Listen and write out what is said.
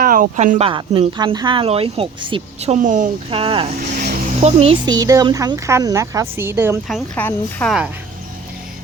9,000 บาท 1,560 ชั่วโมงค่ะ พวกนี้สีเดิมทั้งคันนะคะ สีเดิมทั้งคันค่ะ